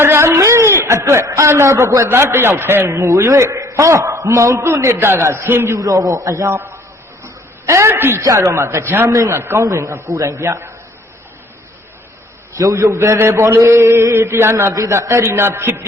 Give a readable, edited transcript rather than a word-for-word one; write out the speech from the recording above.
ရမင်းအတွက် အာဏာပကွက်သားတယောက်တည်းငို၍ ဟော မောင်သုနိတ္တက ဆင်ဖြူတော်ပေါ်အရောက် အဲ့ဒီကျတော့မှ သိကြားမင်းက ကောင်းကင်ကကိုယ်တိုင်ပြ ရုတ်ရုတ်သဲသဲပေါ်လေ တရားနာပရိသတ် အဲ့ဒီနာဖြစ်။